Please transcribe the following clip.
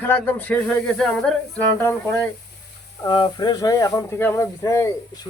খেলা একদম শেষ হয়ে গেছে আমাদের, স্নান টান করে ফ্রেশ হয়ে এখন থেকে আমরা বিছানায়।